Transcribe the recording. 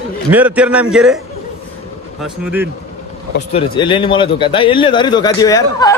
मेरो तेरो नाम के रे? हसमुद्दिन। कस्तो रहेछ यसले नि मलाई धोका, दाइ यसले धरी धोका दियो यार।